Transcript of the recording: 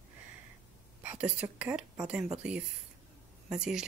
بحط السكر، بعدين بضيف مزيج.